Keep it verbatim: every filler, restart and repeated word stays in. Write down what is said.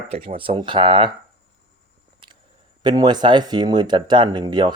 จากจังหวัดสงขลา เป็นมวยซ้ายฝีมือจัดจ้านหนึ่งเดียว